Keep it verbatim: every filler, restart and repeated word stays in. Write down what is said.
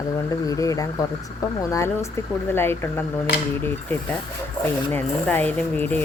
അതുകൊണ്ട് വീഡിയോ ഇടാൻ കുറച്ചിപ്പം മൂന്നാല് ദിവസത്തിൽ കൂടുതലായിട്ടുണ്ടെന്ന് തോന്നി ഞാൻ വീഡിയോ ഇട്ടിട്ട്. അപ്പോൾ ഇന്ന് എന്തായാലും വീഡിയോ.